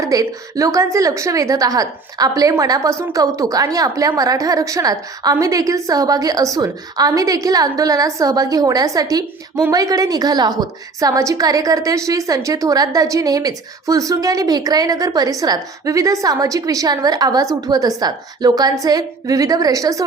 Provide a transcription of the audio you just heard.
देत लोकांचे लक्ष वेधत आहात. आपले मनापासून कौतुक आणि आपल्या मराठा आरक्षणात आम्ही देखील सहभागी असून आम्ही देखील आंदोलनात सहभागी होण्यासाठी मुंबईकडे निघालो आहोत. सामाजिक कार्यकर्ते श्री संजय थोरात दाजी नेहमीच फुलसुंगी आणि भेकराईनगर परिसरात विविध सामाजिक विषयांवर आवाज उठवत असतात. लोकांचे विविध प्रश्न.